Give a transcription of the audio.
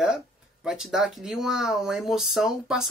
Vai te dar aqui uma emoção.